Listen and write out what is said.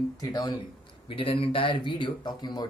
Theta only. We did an entire video talking about